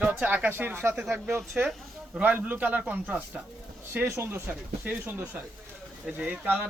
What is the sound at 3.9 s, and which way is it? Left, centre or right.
Speech, right.